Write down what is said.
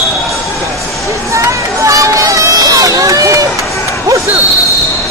Push her!